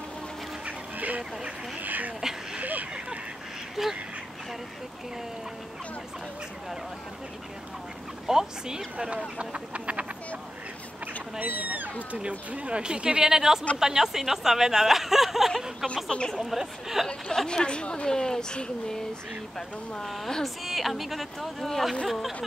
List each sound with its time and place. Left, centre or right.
0.7 s duck: right
1.8 s a sound: right
3.8 s speech: centre
8.3 s speech: centre
9.4 s duck: right
11.4 s cat: right
12.2 s speech: right; by 15.5 s centre
16.1 s a woman's voice: centre
16.3 s speech: centre
17.5 s speech: left
18.1 s a woman's voice: centre
20.4 s a woman's voice: centre